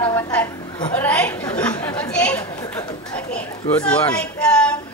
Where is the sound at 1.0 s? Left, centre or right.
Centre.